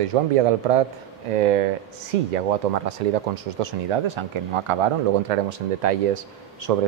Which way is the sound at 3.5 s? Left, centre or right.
Right.